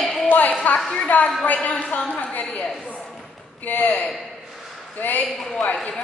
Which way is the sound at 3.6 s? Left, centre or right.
Left.